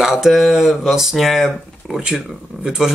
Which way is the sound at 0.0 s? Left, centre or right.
Centre.